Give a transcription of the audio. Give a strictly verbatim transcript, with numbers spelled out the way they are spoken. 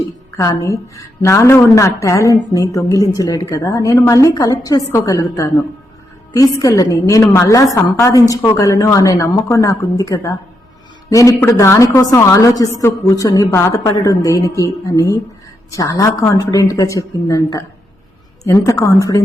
కానీ నాలో ఉన్న ఆ టాలెంట్ని దొంగిలించలేడు కదా. నేను మళ్ళీ కలెక్ట్ చేసుకోగలుగుతాను. తీసుకెళ్ళని, నేను మళ్ళా సంపాదించుకోగలను అనే నమ్మకం నాకుంది కదా. నేను ఇప్పుడు దానికోసం ఆలోచిస్తూ కూర్చొని బాధపడడం దేనికి అని చాలా కాన్ఫిడెంట్గా చెప్పిందంట. ఎంత కాన్ఫిడెన్స్!